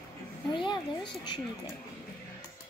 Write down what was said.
Oh yeah, there's a tree there.